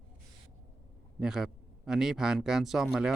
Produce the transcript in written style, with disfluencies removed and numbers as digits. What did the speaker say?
เนี่ยครับ อันนี้ผ่านการซ่อมมาแล้ว